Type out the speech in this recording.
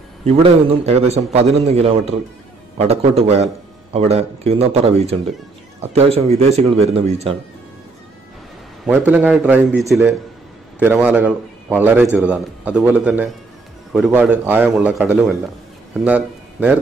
ഇവിടെ നിന്നും ഏകദേശം 11 കിലോമീറ്റർ വടക്കോട്ട് പോയാൽ അവിടെ കിഴുന്നപ്പറ ബീച്ചുണ്ട്. അത്യാവശ്യം വിദേശികൾ വരുന്ന ബീച്ചാണ്. മുഴപ്പിലങ്ങാട് ഡ്രൈവിംഗ് ബീച്ചിലെ തിരമാലകൾ വളരെ ചെറുതാണ്. അതുപോലെ തന്നെ ഒരുപാട് ആഴമുള്ള കടലുമല്ല. എന്നാൽ നേരെ